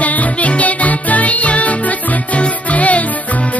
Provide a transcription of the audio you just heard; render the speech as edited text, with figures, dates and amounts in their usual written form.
Me he quedado yo sin tus besos.